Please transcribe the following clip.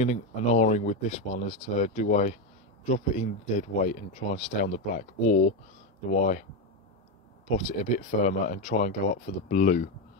And ahhing with this one as to do I drop it in dead weight and try and stay on the black, or do I pot it a bit firmer and try and go up for the blue?